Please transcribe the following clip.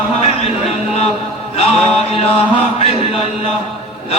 ইল্লাল্লাহ, লা ইলাহা ইল্লাল্লাহ।